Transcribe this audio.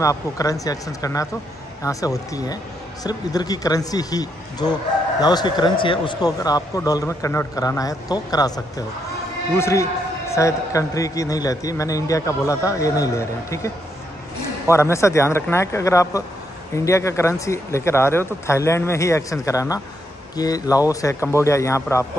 आपको currency exchange करना है तो यहाँ से होती है। सिर्फ इधर की करेंसी ही, जो लाओस की करेंसी है उसको अगर आपको डॉलर में कन्वर्ट कराना है तो करा सकते हो, दूसरी शायद कंट्री की नहीं लेती। मैंने इंडिया का बोला था, ये नहीं ले रहे हैं, ठीक है। और हमेशा ध्यान रखना है कि अगर आप इंडिया का करेंसी लेकर आ रहे हो तो थाईलैंड में ही एक्सचेंज कराना, कि लाओस है, कंबोडिया, यहाँ पर आपको।